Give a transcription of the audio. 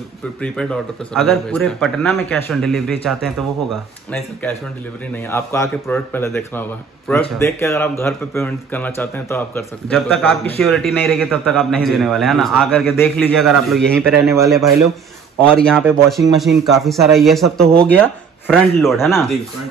Prepaid order पे sir. अगर पूरे पटना में cash on delivery चाहते हैं तो वो होगा? नहीं sir, cash on delivery नहीं है, आपको आके प्रोडक्ट पहले देखना होगा। प्रोडक्ट देख के अगर आप घर पे पेमेंट करना चाहते हैं तो आप कर सकते हैं। जब तक आपकी श्योरिटी नहीं रहेगी तब तक आप नहीं देने वाले हैं ना। आकर के देख लीजिए अगर आप लोग यहीं पे रहने वाले हैं भाई लोग। और यहाँ पे वॉशिंग मशीन काफी सारा, ये सब तो हो गया फ्रंट लोड है ना। जी।